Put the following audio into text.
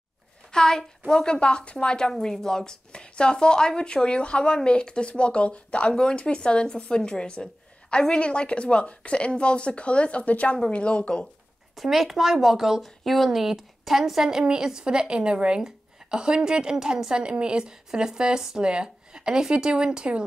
Hi, welcome back to my Jamboree Vlogs. So I thought I would show you how I make this woggle that I'm going to be selling for fundraising. I really like it as well because it involves the colours of the Jamboree logo. To make my woggle, you will need 10 centimetres for the inner ring, 110 centimetres for the first layer, and if you're doing two